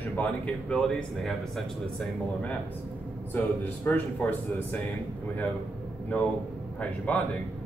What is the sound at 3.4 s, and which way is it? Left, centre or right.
A man's voice, left.